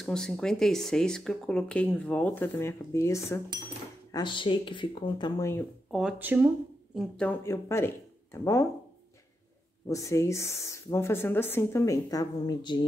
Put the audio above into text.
Com 56, que eu coloquei em volta da minha cabeça, achei que ficou um tamanho ótimo, então eu parei, tá bom? Vocês vão fazendo assim também, tá? Vão medindo.